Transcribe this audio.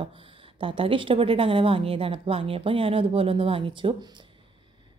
താത്താക്ക് ഇഷ്ടപ്പെട്ടിട്ട് അങ്ങനെ വാങ്ങിയതാണ്. അപ്പോൾ വാങ്ങിയപ്പോൾ ഞാനും അതുപോലെ ഒന്ന് വാങ്ങിച്ചു.